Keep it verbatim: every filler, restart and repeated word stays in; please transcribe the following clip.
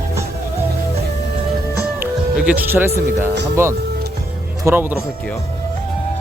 이렇게 주차를 했습니다. 한번 돌아보도록 할게요.